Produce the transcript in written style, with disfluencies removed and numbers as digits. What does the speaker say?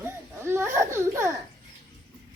Mama.